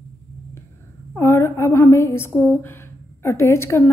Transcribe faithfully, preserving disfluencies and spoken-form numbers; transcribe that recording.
और अब हमें इसको अटैच करना।